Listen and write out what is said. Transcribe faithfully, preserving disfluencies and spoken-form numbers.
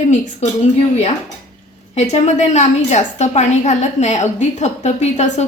Mix करून घेऊया. ह्याच्यामध्ये ना मी जास्त पाणी घालत नाही, अगदी थपथपीत असं.